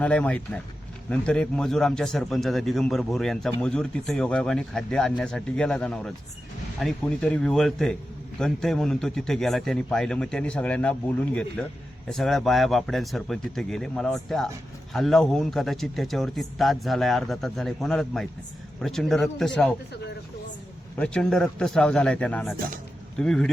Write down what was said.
कोणालाही माहीत नाही. नंतर एक मजूर आमच्या सरपंचाचा दिगंबर भोर यांचा मजूर तिथं योगायोगाने खाद्य आणण्यासाठी गेला जनावरांचं आणि कुणीतरी विवळतंय कणतंय म्हणून तो तिथे गेला. त्यांनी पाहिलं, मग त्यांनी सगळ्यांना बोलून घेतलं. या सगळ्या बाया बापड्यां सरपंच तिथे गेले. मला वाटतं हल्ला होऊन कदाचित त्याच्यावरती तास झालाय, अर्धा तास झालाय, कोणालाच माहीत नाही. प्रचंड रक्तस्राव झालाय त्या नानाचा. तुम्ही व्हिडिओ.